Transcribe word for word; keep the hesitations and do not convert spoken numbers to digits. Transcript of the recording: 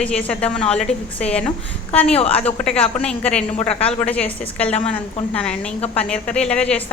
చేసేద్దామని already fix అయ్యాను. కానీ అదొకటే కాకుండా ఇంకా రెండు మూడు రకాలు కూడా చేసి తీసుకెళ్దామని అనుకుంటున్నానండి. ఇంకా పన్నీర్ కర్రీ ఇలాగే చేస్తాను.